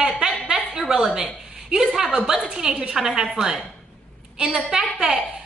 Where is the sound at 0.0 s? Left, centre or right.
Centre.